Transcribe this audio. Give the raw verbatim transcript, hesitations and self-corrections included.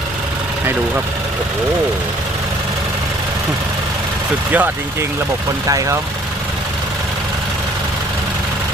ให้ดูครับ โอ้โห สุดยอดจริง ๆ ระบบกลไกเขา